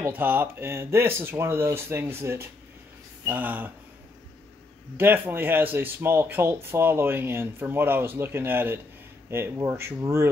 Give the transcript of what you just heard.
Tabletop, and this is one of those things that definitely has a small cult following, and from what I was looking at it, it works really,